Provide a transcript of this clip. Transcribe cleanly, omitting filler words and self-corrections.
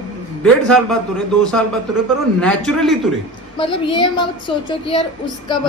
1.5 साल बाद तुरे, 2 साल बाद तुरे, पर वो नेचुरली तुरे। मतलब ये मत सोचो कि यार उसका।